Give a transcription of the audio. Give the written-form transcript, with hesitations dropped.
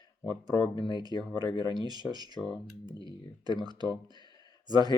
От про обміни, які я говорив і раніше, що і тими, хто загинув.